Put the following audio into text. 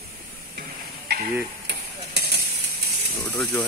ये लोडर जो है।